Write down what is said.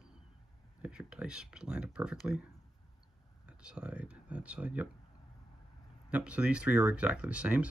There's your dice lined up perfectly. That side, that side, yep. Yep, so these three are exactly the same.